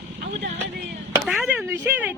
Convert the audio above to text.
ದಾದೆ ಒಂದು ವಿಷಯ.